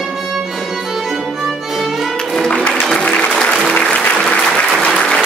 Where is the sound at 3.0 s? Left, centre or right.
Centre.